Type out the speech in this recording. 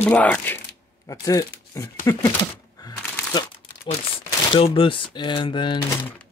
Block! That's it. So let's build this and then